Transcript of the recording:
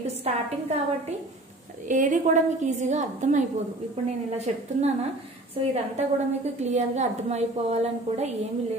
Starting కాబట్టి ఏది కూడా మీకు ఈజీగా అర్థమైపోదు. ఇప్పుడు నేను ఇలా చెప్తున్నానా, సో ఇదంతా కూడా మీకు క్లియర్గా అర్థమైపోవాలని కూడా ఏమి లేదు.